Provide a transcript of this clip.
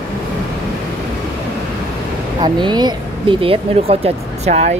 อันนี้ BTS ไม่รู้เขาจะใช้